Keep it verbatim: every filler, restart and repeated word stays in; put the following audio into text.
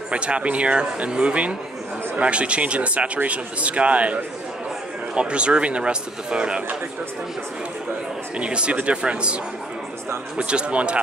By tapping here and moving, I'm actually changing the saturation of the sky while preserving the rest of the photo. And you can see the difference with just one tap.